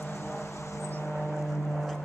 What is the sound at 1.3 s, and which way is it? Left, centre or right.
Vehicle, centre.